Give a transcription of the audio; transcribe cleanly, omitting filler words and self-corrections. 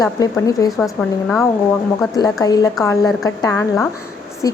Apply பண்ணி face wash பண்ணிங்கன்னா உங்கள் முகத்தில், கையில், காலில் இருக்க டேன்லாம்.